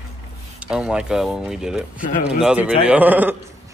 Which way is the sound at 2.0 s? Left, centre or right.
Left.